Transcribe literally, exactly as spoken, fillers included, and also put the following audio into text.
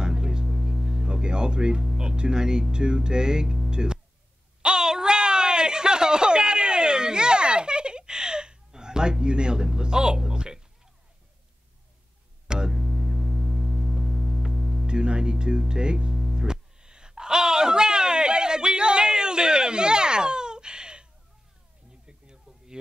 Time, please. Okay, all three. Oh. two ninety-two, take two. All right! Got him! Yeah! I like you nailed him. Let's, let's, Oh, okay. Uh, two ninety-two, take three. All right! Way to We go. nailed him! Yeah! Can you pick me up over here?